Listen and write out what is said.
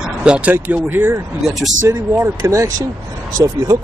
Now I'll take you over here. You got your city water connection. So if you hook